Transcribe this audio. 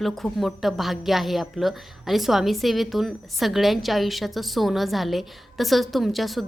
खूप मोठं भाग्य आहे आपलं आणि स्वामी सेवेतून सगळ्यांच्या आयुष्याचं सोनं झाले, तसंच तुमच्यासुद्धा.